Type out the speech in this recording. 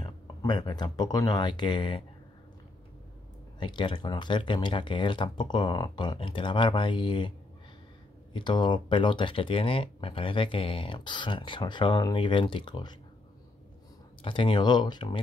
Hombre, pero tampoco no hay que reconocer que mira que él tampoco, entre la barba y todos los pelotes que tiene, me parece que son idénticos. Ha tenido dos, mira.